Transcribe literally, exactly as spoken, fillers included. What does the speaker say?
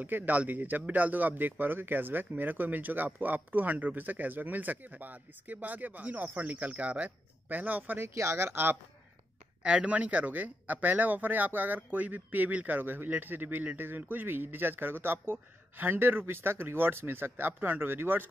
के डाल दीजिए। जब भी डाल दोगे आप देख पा रहे हो कि कैशबैक मेरे को मिल चुका है, आपको up two hundred rupees तक कैशबैक मिल सकता है। बाद इसके बाद तीन ऑफर निकल के आ रहा है। पहला ऑफर है कि अगर आप एड मनी करोगे, अब पहला ऑफर है आपका अगर कोई भी पे बिल करोगे, electricity bill, electricity bill कुछ भी रिचार्ज करोगे तो आपको हंड्रेड रुपीज़ तक रिवॉर्ड्स मिल सकता है, up to hundred rewards.